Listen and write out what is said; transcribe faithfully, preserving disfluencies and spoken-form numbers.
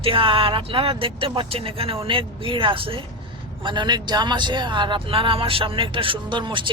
আর আপনারা দেখতে পাচ্ছেন এখানে অনেক ভিড় আছে, মানে অনেক জাম আছে। আর আপনারা আমার সামনে একটা সুন্দর মসজিদ।